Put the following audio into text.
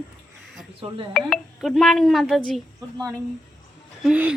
அப்படி சொல்லு. Good morning Mataji. Good morning.